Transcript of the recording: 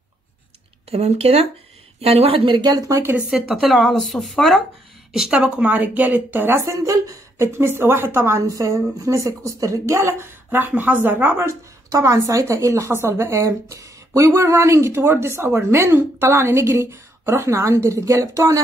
تمام كده؟ يعني واحد من رجالة مايكل الستة طلعوا على الصفارة، اشتبكوا مع رجالة راسندل، واحد طبعا اتمسك وسط الرجالة، راح محذر روبرت. طبعا ساعتها إيه اللي حصل بقى؟ We were running towards our men، طلعنا نجري رحنا عند الرجالة بتوعنا.